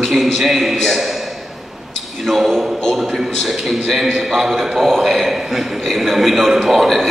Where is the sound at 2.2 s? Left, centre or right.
Centre.